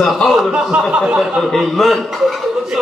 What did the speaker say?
Half. Min mand.